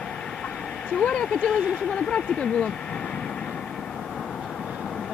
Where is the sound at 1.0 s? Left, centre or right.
Centre.